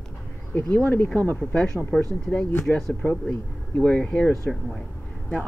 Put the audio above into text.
If you want to become a professional person today, you dress appropriately. You wear your hair a certain way. Now,